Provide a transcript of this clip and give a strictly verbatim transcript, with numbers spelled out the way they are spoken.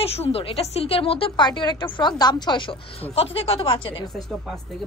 সুন্দর। এটা সিল্কের মধ্যে পার্টির একটা ফ্রক, দাম ছয়শো। কত থেকে কত বাচ্চাদের? এটার সাইজটা পাঁচ থেকে।